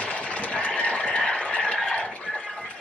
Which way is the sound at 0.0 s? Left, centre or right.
Left.